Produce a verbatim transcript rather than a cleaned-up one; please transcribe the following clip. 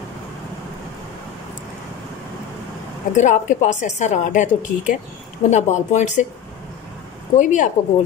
अगर आपके पास ऐसा राड है तो ठीक है, वरना बॉल पॉइंट से कोई भी आपको गोल।